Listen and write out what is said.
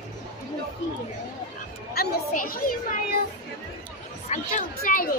You can see it. I'm gonna say, hey, Maya. I'm so excited.